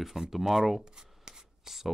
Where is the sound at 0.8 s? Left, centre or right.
Centre.